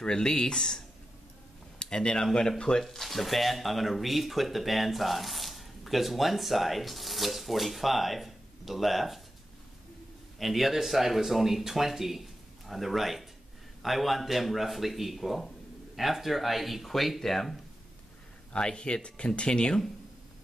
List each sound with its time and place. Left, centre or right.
0.0 s speech: centre
2.8 s speech: centre
10.4 s speech: centre
18.5 s speech: left